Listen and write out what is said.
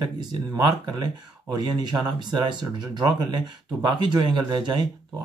तक इसे मार्क कर लें और ये निशान आप इस तरह से ड्रॉ कर लें, तो बाकी जो एंगल रह जाए तो।